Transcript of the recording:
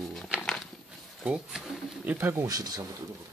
180 시리즈 한번 뜯어볼까요?